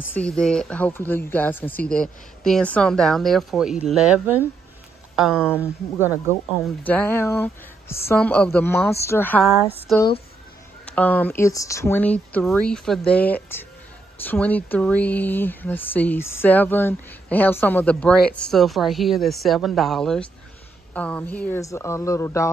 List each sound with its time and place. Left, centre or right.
0.1 s speech: centre
6.8 s speech: centre
9.9 s speech: centre
10.9 s speech: centre